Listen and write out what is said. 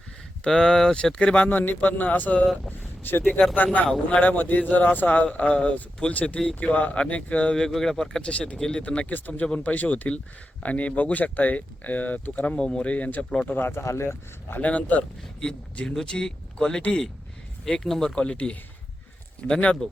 तर शेतकरी बांधवांनी पण असं शेती करताना उन्हाळ्यामध्ये जर असं फुलशेती किंवा अनेक वेगवेगळ्या प्रकारची शेती केली तर नक्कीच तुमचे पण पैसे होतील. आणि बघू शकताय, तुकाराम भाऊ मोरे यांच्या प्लॉटवर आज आल्यानंतर ही झेंडूची क्वालिटी एक नंबर क्वालिटी आहे. धन्यवाद भाऊ.